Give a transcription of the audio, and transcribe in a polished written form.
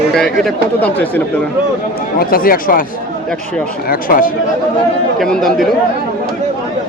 এটা কত দাম চাইছেন আপনারা? আমার চাষি 180। 180। 180। কেমন দাম দিল?